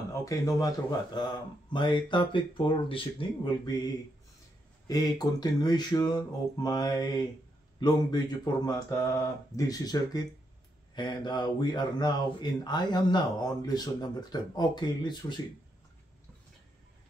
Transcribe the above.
Okay, no matter what. My topic for this evening will be a continuation of my long video format DC circuit, and we are now in, I am now on lesson number 12. Okay, let's proceed.